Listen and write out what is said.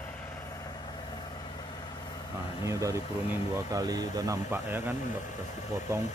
Nah, ini udah dipruning 2 kali, udah nampak ya kan, udah bekas dipotong.